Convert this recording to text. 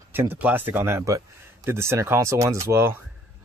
Tint the plastic on that, but did the center console ones as well.